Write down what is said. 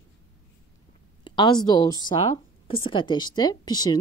Az da olsa kısık ateşte pişirin.